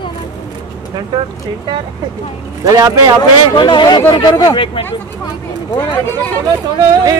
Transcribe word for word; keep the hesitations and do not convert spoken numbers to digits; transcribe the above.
Centre centre. चल यहाँ पे यहाँ पे। रुको रुको रुको।